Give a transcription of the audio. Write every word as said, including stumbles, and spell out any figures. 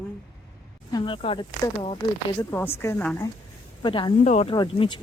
ഞങ്ങൾക്ക് അടുത്തൊരു ഓർഡർ കിട്ടിയത് കോസ്റ്റ്കോന്നാണ്. ഇപ്പോൾ രണ്ട് ഓർഡർ ഒരുമിച്ച്.